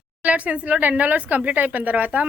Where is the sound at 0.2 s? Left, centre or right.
Right.